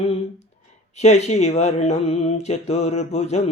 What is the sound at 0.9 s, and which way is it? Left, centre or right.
Speech, left.